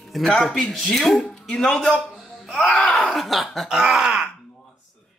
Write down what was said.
O cara pediu e não deu. Ah! Ah! Nossa.